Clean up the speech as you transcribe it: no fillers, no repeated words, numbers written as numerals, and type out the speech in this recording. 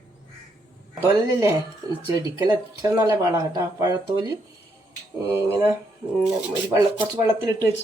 തോലല്ലേ ഈ ചെടിക്കെല്ലാം ഏറ്റവും നല്ല വളമാണ് കേട്ടോ. പഴത്തോലി ഇങ്ങനെ ഒരു വെള്ളം കുറച്ച് വെള്ളത്തിലിട്ട് വെച്ചിട്ട്.